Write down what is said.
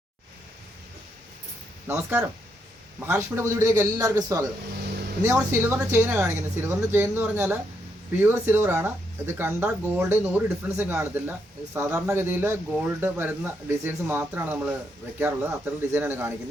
നമസ്കാരം, മഹാലക്ഷ്മിയുടെ പുതിയ വീഡിയോയിലേക്ക് എല്ലാവർക്കും സ്വാഗതം. ഇന്ന് നമ്മൾ സിൽവറിന്റെ ചെയിനാണ് കാണിക്കുന്നത്. സിൽവറിന്റെ ചെയിൻ എന്ന് പറഞ്ഞാൽ പ്യുവർ സിൽവറാണ്. ഇത് കണ്ട ഗോൾഡ് ഒരു ഡിഫറൻസും കാണത്തില്ല. സാധാരണഗതിയിൽ ഗോൾഡ് വരുന്ന ഡിസൈൻസ് മാത്രമാണ് നമ്മൾ വെക്കാറുള്ളത്. അത്തരം ഡിസൈനാണ് കാണിക്കുന്നത്.